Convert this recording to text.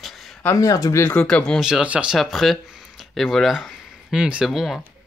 Ah merde, j'ai oublié le coca. Bon, j'irai chercher après. Et voilà. C'est bon, hein.